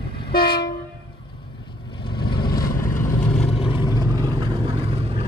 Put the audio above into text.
(no speech)